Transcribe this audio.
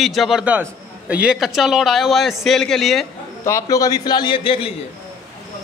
ज़बरदस्त ये कच्चा लॉट आया हुआ है सेल के लिए, तो आप लोग अभी फ़िलहाल ये देख लीजिए।